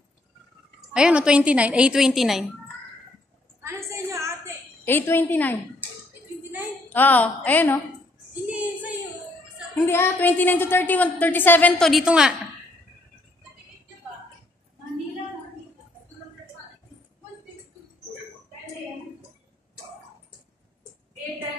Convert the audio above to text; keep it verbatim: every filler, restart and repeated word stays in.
Ayun, oh, twenty-nine. A twenty-nine. Ano sa inyo, ate? A twenty-nine. A twenty-nine? Oo. Ayun, oh. Hindi, yun sa'yo. Hindi ah, twenty-nine to thirty-one, thirty-seven to. Dito nga. Manila.